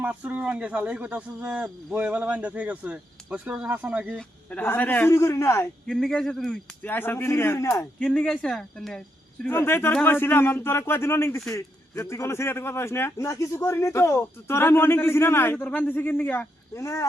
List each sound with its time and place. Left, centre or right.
0.0 s speech: centre
4.5 s a man's voice: left
5.0 s a man's voice: left
5.8 s speech: centre
6.8 s a man's voice: left
7.9 s speech: centre
9.5 s a man's voice: left
16.7 s a man's voice: left